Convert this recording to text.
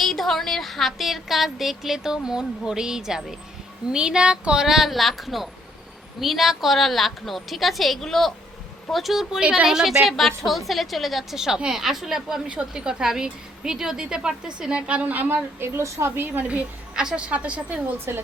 এই ধরনের হাতের কাজ দেখলে তো মন ভরেই যাবে। মিনা করা লাখনো, মিনা করা লাখনো, ঠিক আছে? এগুলো প্রচুর পরিমাণে এসেছে, বাট হোলসেলে চলে যাচ্ছে সব। হ্যাঁ, আসলে আপু আমি সত্যি কথা আমি ভিডিও দিতে পারতেছি না, কারণ আমার এগুলো সবই মানে আসার সাথে সাথে হোলসেলে।